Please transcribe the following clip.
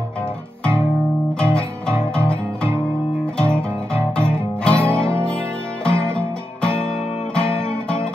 (no speech)